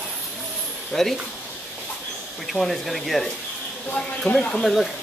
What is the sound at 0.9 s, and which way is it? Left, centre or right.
Speech, centre.